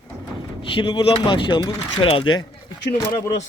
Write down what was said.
Şimdi buradan başlayalım. Bu 3 herhalde. 2 numara burası.